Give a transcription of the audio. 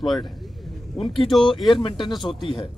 Diploid है। उनकी जो एयर मेंटेनेंस होती है।